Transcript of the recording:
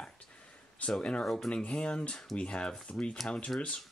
So in our opening hand, we have 3 counters.